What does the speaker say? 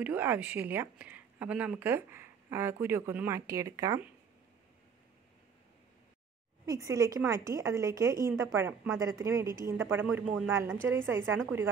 കുരു ആവശ്യമില്ല. അപ്പം നമുക്ക് കുരുവൊക്കെ ഒന്ന് മാറ്റിയെടുക്കാം. മിക്സിയിലേക്ക് മാറ്റി അതിലേക്ക് ഈന്തപ്പഴം, മധുരത്തിന് വേണ്ടിയിട്ട് ഈന്തപ്പഴം ഒരു 3-4 ചെറിയ സൈസാണ്, കുരു.